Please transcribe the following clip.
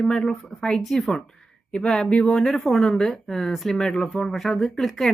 ആയിട്ടുള്ള 5G phone. ഇപ്പോൾ വിവോന്റെ ഒരു ഫോണുണ്ട്, സ്ലിം ആയിട്ടുള്ള ഫോൺ, പക്ഷെ അത് ക്ലിക്ക്.